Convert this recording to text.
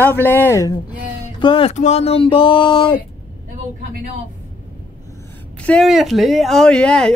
Lovely. Yeah. First one on board. They're all coming off. Seriously? Oh yeah.